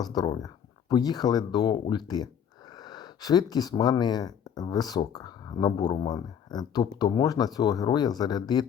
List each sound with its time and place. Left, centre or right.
0.0 s speech: centre